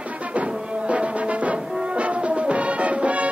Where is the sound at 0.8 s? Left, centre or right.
Right.